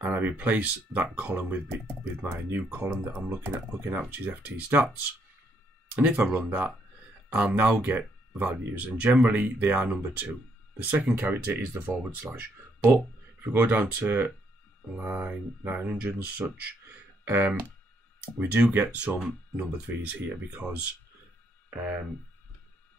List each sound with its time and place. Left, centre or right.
0.0 s speech: right
5.9 s speech: right
12.4 s a sound: right
13.6 s speech: right